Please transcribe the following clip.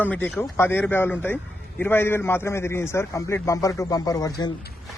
Automatic, 10 air బ్యాగులు ఉంటాయి. 25,000 మాత్రమే తిరిగింది sir. Complete bumper to bumper original.